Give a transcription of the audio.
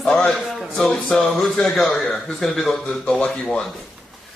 All right, so who's gonna go here? Who's gonna be the lucky one?